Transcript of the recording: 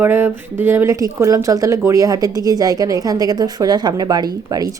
পরে দুজনে মিলে ঠিক করলাম চল তাহলে গড়িয়াহাটের দিকে যাই, কেন এখান থেকে তো সোজা সামনে বাড়ি বাড়ি।